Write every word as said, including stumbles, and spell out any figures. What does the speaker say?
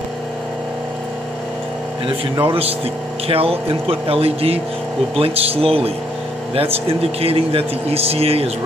And if you notice, the C A L input L E D will blink slowly. That's indicating that the E C A is